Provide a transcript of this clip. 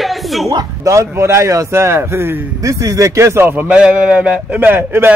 Don't bother yourself. This is the case of me.